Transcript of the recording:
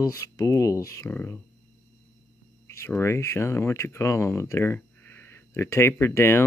Little spools or serration, I don't know what you call them, but they're tapered down.